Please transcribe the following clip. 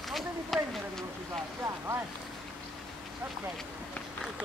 Non devi prendere velocità, piano, eh. Perfetto.